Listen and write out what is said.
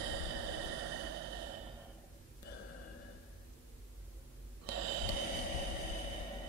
(no speech)